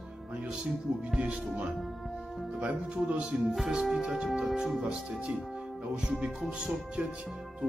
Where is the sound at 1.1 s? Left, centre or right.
Right.